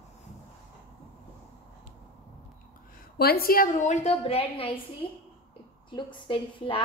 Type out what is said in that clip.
Once you have rolled the bread nicely, it looks very flat.